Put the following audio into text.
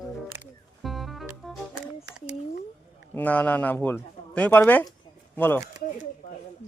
না না না, ভুল। তুমি পারবে? বলো।